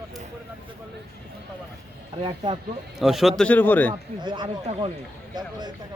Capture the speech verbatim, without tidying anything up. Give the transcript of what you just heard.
আরে একটা তো ও সত্তরের উপরে। আরেকটা করে।